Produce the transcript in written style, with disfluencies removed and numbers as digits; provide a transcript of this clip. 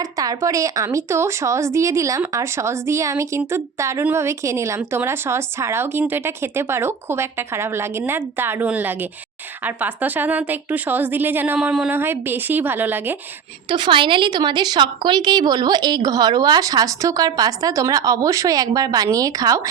আর তারপরে আমি তো সস দিয়ে দিলাম, আর সস দিয়ে আমি কিন্তু দারুণভাবে খেয়ে নিলাম। তোমরা সস ছাড়াও কিন্তু এটা খেতে পারো, খুব একটা খারাপ লাগে না, দারুণ লাগে। আর পাস্তা সাধারণত একটু সস দিলে যেন আমার মনে হয় বেশিই ভালো লাগে। তো ফাইনালি তোমাদের সকলকেই বলবো, এই ঘরোয়া স্বাস্থ্যকর পাস্তা তোমরা অবশ্যই একবার বানিয়ে খাও।